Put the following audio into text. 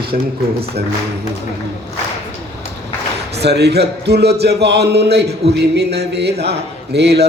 దేశం కోసమే. సరిహద్దులో జవానునై ఉరిమిన వేళ నేల.